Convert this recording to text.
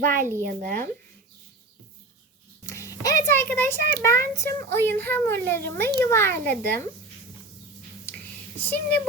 Yuvarlayalım. Evet arkadaşlar, ben tüm oyun hamurlarımı yuvarladım. Şimdi